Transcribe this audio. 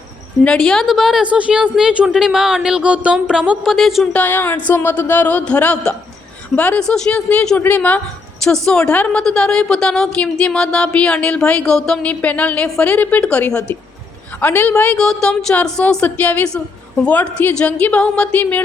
નડિયાદ બાર એસોસિએશનની ચૂંટણીમાં અનિલ ગૌતમ પ્રમુખ પદે ચૂંટાયા. 800 મતદારો ધરાવતા બાર એસોસિએશનની ચૂંટણીમાં 618 મતદારોએ પોતાનો કિંમતી મત આપી અનિલભાઈ ગૌતમની પેનલને ફરી રિપીટ કરી હતી. અનિલભાઈ ગૌતમ 427 વોટથી જંગી બહુમતી મેળવી.